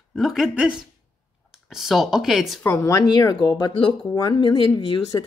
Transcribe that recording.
Look at this. So, okay, it's from 1 year ago, but look, 1 million views it